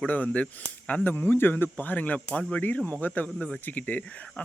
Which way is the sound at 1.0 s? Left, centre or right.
Left.